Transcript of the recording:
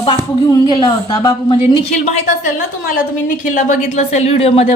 बापू घेऊन गेला होता. बापू म्हणजे निखिल, माहीत असेल ना तुम्हाला, तुम्ही निखिलला बघितलं असेल व्हिडिओमध्ये.